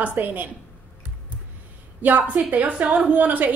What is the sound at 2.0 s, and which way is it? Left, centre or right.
A woman's voice, right.